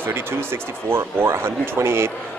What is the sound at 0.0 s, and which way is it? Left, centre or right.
Speech, right.